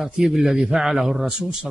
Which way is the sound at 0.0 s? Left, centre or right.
Centre.